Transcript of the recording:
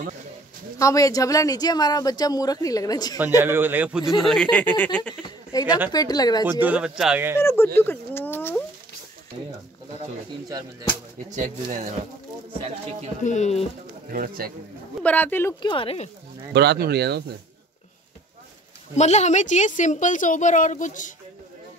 हाँ भैया झबला नहीं चाहिए, हमारा बच्चा मूर्ख नहीं लगना चाहिए। पंजाबी हो लगे, फुद्दू ना लगे, एकदम फिट लगना चाहिए। फुद्दू से बच्चा आ गया। मेरा गुड्डू गुड्डू। 3-4 मिल जाएगा। ये चेक दे देना थोड़ा। सेल्फ चेक थोड़ा चेक। बाराती लोग क्यों आ रहे हैं? बारात में थोड़ी है ना उसने। मतलब हमें चाहिए सिंपल सोबर और कुछ।